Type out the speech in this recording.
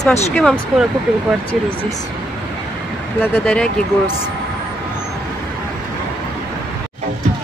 С Машкимом скоро купим квартиру здесь. Благодаря Гигос.